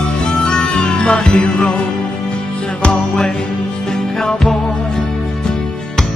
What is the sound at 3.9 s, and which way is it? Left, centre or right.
Music, centre.